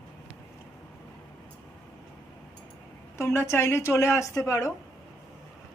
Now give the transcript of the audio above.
তোমরা চাইলে চলে আসতে পারো।